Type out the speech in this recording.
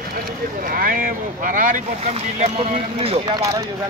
আঁই ফারাফারি করতাম দিলে মনে হয়।